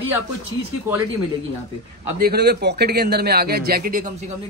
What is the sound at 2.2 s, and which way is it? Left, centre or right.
A man's voice, right.